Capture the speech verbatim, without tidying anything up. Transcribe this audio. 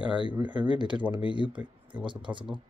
I, re- I really did want to meet you, but it wasn't possible.